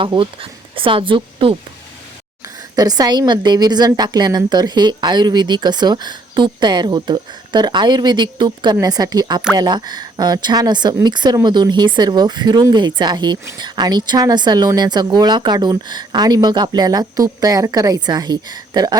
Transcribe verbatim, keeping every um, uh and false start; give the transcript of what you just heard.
आहोत साजूक तूप. तर साईमध्ये विरजण टाकल्यानंतर हे आयुर्वेदिक असं तूप तयार होतं. तर आयुर्वेदिक तूप करण्यासाठी आपल्याला छान असं मिक्सरमधून हे सर्व फिरून घ्यायचं आहे आणि छान असा लोण्याचा गोळा काढून आणि मग आपल्याला तूप तयार करायचं आहे. तर.